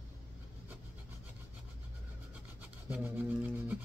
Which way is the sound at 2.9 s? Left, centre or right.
Centre.